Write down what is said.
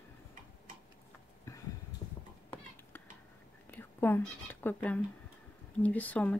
Легко, такой прям невесомый.